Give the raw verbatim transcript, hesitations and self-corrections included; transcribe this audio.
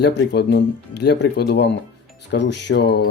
Для прикладу, для прикладу вам скажу, що.